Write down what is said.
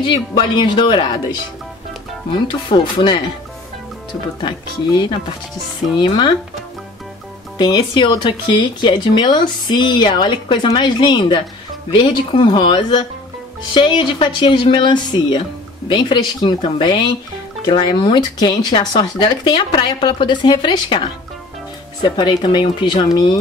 De bolinhas douradas. Muito fofo, né? Deixa eu botar aqui na parte de cima. Tem esse outro aqui que é de melancia. Olha que coisa mais linda. Verde com rosa, cheio de fatias de melancia. Bem fresquinho também, porque lá é muito quente. E a sorte dela é que tem a praia para ela poder se refrescar. Separei também um pijaminha.